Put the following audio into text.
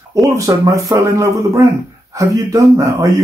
All of a sudden, I fell in love with the brand. Have you done that? Are you